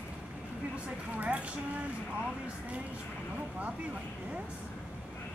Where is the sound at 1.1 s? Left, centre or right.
Right.